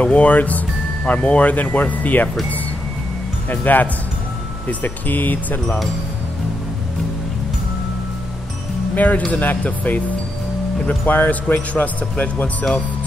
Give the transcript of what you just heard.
Rewards are more than worth the efforts, and that is the key to love. Marriage is an act of faith. It requires great trust to pledge oneself.